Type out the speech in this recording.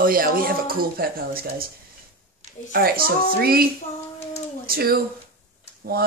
Oh yeah, we have a cool pet palace, guys. Alright, so 3, 2, 1.